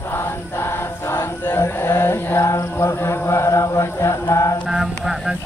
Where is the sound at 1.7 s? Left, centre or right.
Left.